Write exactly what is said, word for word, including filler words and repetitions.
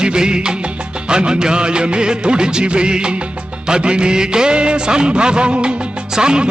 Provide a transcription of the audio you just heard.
అన్యాయమే తుడిచివెయ్, అది నీకే సంభవం సంభవం.